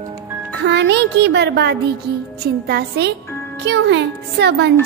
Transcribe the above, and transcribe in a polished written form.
खाने की बर्बादी की चिंता से क्यों है सब।